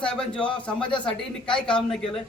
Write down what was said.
साहेबांची समाजासाठी काही काम नाही केलं.